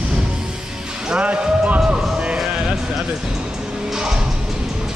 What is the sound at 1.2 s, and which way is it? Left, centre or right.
Music, right.